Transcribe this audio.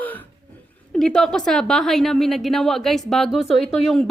Dito ako sa bahay namin na ginawa, guys, bago. So ito yung